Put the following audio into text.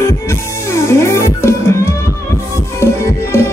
(no speech)